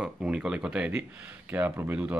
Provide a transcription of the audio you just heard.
Unico Lecotedi, che ha provveduto